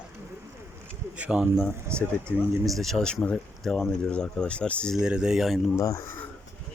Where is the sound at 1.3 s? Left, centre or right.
Centre.